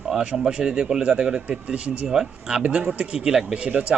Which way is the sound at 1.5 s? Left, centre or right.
Right.